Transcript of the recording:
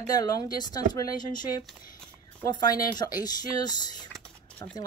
Long distance relationship or financial issues, something.